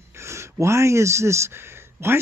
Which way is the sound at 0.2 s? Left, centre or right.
Right.